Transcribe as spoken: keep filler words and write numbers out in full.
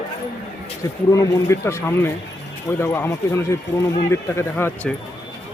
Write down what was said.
সে পুরনো মন্দিরটা সামনে, ওই দেখো আমার পেছনে সেই পুরনো মন্দিরটাকে দেখা যাচ্ছে।